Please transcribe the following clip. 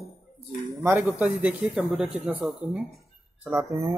जी हमारे गुप्ता जी देखिए कंप्यूटर कितना शौकीन है, चलाते हैं।